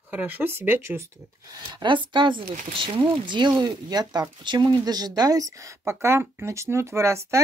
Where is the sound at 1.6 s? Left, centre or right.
Right.